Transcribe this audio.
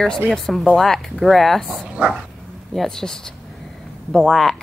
So we have some black grass. Yeah, it's just black.